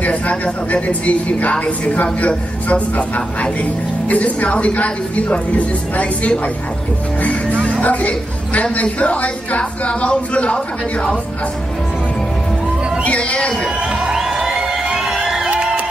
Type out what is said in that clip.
Der Schneid das komplett, sehe ich hier gar nichts. Ihr könnt ihr sonst was machen eigentlich. Es ist mir auch egal, wie viele Leute hier sitzen, weil ich sehe euch halt nicht. Okay, ich höre euch dafür aber umso lauter, wenn ihr aufpasst. Hier, er hier.